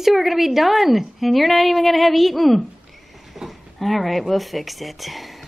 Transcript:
Two are going to be done, and you're not even going to have eaten. All right, we'll fix it.